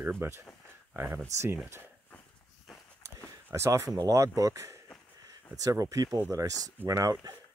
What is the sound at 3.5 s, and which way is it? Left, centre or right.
Speech, right.